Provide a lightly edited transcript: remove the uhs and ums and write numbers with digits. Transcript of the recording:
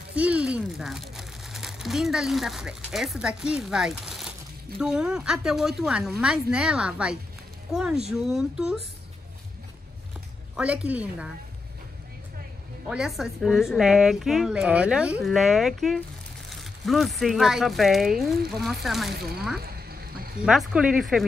Que linda. Linda, linda. Essa daqui vai do 1 até o 8 anos. Mas nela vai conjuntos. Olha que linda. Olha só esse conjunto leg, aqui com leg. Olha, leg. Blusinha também. Vou mostrar mais uma. Aqui. Masculino e feminino.